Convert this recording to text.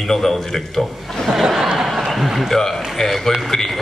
野田ディレクター。では、ごゆっくり。